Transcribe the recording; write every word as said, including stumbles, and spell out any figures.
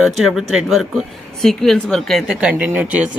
వచ్చేటప్పుడు thread work, sequence work అయితే continue చేసి.